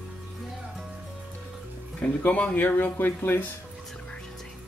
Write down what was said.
Yeah. Can you come out here real quick, please? It's an emergency.